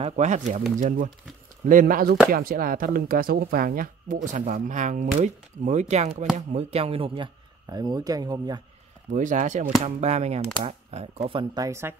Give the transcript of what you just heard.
Quá hạt rẻ bình dân luôn. Lên mã giúp cho em sẽ là thắt lưng cá sấu hộp vàng nhá. Bộ sản phẩm hàng mới, mới keng các bác nhá, mới keng nguyên hộp nha. Đấy, mới keng nguyên hộp nha. Với giá sẽ là 130.000 một cái. Đấy, có phần tay sách.